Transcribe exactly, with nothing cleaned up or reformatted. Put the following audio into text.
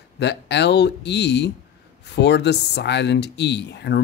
The L E for the silent E. And